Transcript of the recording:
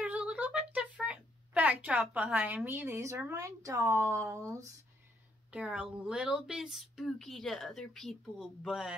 There's a little bit different backdrop behind me. These are my dolls. They're a little bit spooky to other people, but